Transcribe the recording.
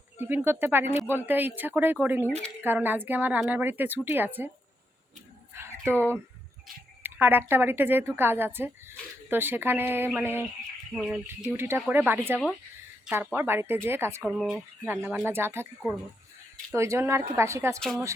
Tiffin করতে পারিনি বলতে ইচ্ছা করেই করিনি, কারণ আজকে আমার রান্নার বাড়িতে ছুটি আছে। তো আর একটা বাড়িতে যেহেতু কাজ আছে, তো সেখানে মানে ডিউটিটা করে বাড়ি যাব, তারপর বাড়িতে যেয়ে কাজকর্ম রান্নাবান্না যা থাকে করব। তো ওই জন্য আর কি বাসি কাজকর্ম।